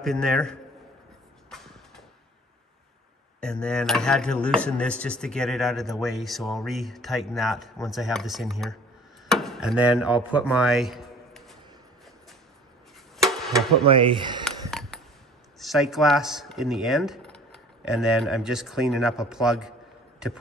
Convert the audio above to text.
In there. And then I had to loosen this just to get it out of the way, so I'll re-tighten that once I have this in here. And then I'll put my sight glass in the end, and then I'm just cleaning up a plug to